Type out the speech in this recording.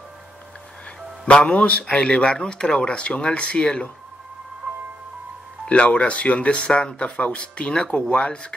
Vamos a elevar nuestra oración al cielo. La oración de Santa Faustina Kowalska.